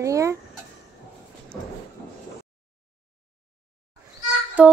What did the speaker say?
रही हैं। तो।